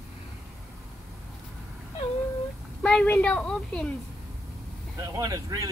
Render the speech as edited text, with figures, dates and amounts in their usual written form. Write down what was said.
My window opens. That one is really.